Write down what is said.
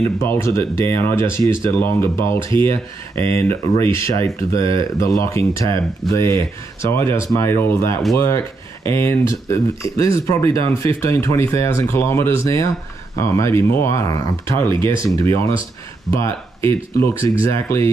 Bolted it down. I just used a longer bolt here and reshaped the locking tab there. So I just made all of that work, and this is probably done 15, 20,000 kilometers now. Oh, maybe more. I don't know. I'm totally guessing, to be honest, but it looks exactly